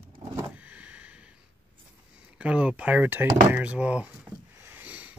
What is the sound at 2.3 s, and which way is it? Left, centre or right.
Speech, centre.